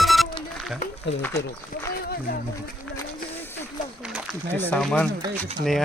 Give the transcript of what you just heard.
इथे सामान.